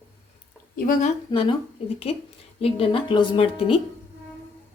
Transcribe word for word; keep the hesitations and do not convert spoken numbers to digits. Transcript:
ಇವಾಗ ನಾನು ಇದಕ್ಕೆ ಲಿಡ್ಡನ್ನು ಕ್ಲೋಸ್ ಮಾಡ್ತೀನಿ.